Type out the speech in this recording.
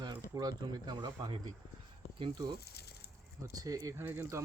পুরা জমিতে আমরা পানি দিই। কিন্তু হচ্ছে এখানে কিন্তু।